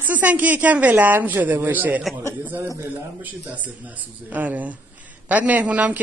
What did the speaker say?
مخصوصا که یکم ولرم شده باشه. آره، یه ذره ولرم باشه دستت نسوزه. آره. بعد مهمونام که.